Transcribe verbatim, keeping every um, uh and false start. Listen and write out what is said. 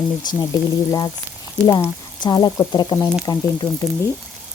సంబంధించిన daily vlogs, ఇలా చాలా కొత్త రకమైన కంటెంట్ ఉంటుంది.